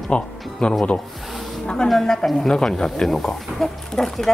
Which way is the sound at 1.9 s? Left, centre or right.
Centre.